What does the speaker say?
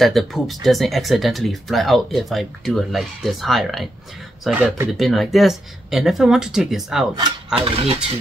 That the poops doesn't accidentally fly out if I do it like this high, right? So I gotta put the bin like this, and if I want to take this out, I will need to.